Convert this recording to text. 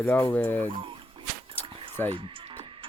Видаляли цей.